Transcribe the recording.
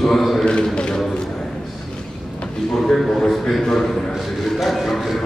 Van a saber demasiados detalles. ¿Y por qué? Por respeto al general secretario. No queremos.